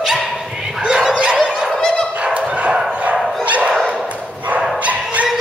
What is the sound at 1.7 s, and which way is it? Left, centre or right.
Dog, centre.